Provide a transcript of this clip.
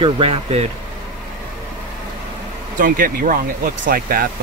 Rapid. Don't get me wrong, it looks like that,